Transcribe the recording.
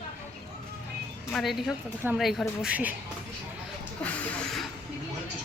মা রেডি হোক, ততক্ষণ আমরা এই ঘরে বসি।